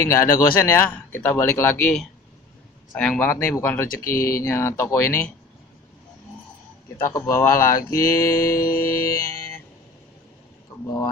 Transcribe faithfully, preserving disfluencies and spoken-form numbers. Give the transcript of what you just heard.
Nggak ada gosen ya. Kita balik lagi. Sayang banget nih, bukan rezekinya toko ini. Kita ke bawah lagi. Ke bawah.